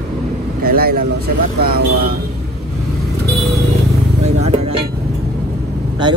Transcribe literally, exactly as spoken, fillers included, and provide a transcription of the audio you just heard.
Cái này là nó sẽ bắt vào đây, nó ở đây. Đây.